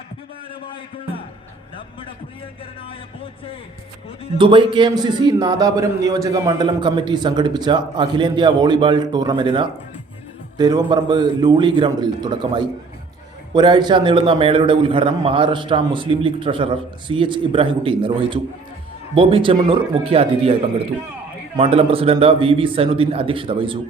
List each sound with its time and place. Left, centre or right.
4.4 s a man's voice: right